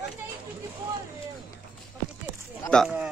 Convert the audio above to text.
Ta.